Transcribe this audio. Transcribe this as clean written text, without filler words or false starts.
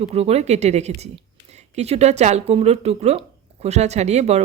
টুকরো করে কেটে রেখেছি। কিছুটা চাল কুমড়োর টুকরো খোসা ছাড়িয়ে বড়।